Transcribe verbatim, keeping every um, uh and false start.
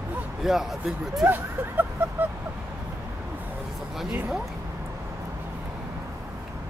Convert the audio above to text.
Yeah, I think we're two. Want to do some lunges now?